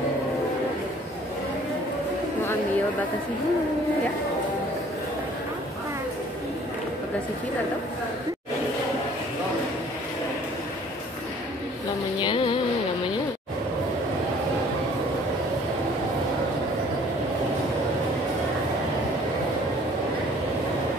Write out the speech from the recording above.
Mau ambil bagasi dulu ya. Apa? Bagasi villa toh? Lamanya, lamanya.